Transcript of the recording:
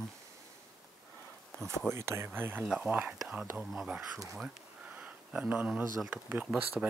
من فوقي. طيب هي هلا واحد هذا هو ما بعرف شو هو، لأنه أنا منزل تطبيق بس تبع.